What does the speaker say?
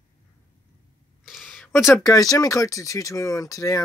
What's up, guys? Jimmy Collector 221. Today.